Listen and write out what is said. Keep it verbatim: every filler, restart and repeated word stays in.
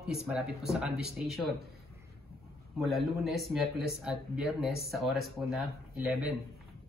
Office, malapit po sa Candy Station. Mula Lunes, Miyerkules at Biyernes sa oras po na eleven.